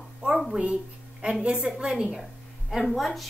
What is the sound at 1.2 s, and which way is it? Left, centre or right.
Speech, right.